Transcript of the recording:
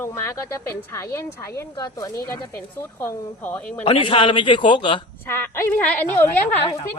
ลงมาก็จะเป็นชาเย็นชาเย็นก็ตัวนี้ก็จะเป็นสูตรของผอเองเหมือนกัน อ๋อนี่ชาเราไม่ใช่โค้กเหรอ ชาเอ้ยไม่ใช่อันนี้โอเลี้ยงค่ะคุณพี่